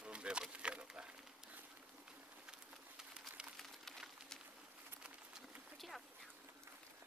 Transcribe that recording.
I won't be able to get up there. Pretty happy now.